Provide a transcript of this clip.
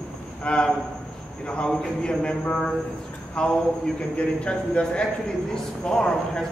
You know, how you can be a member, how you can get in touch with us. Actually, this form has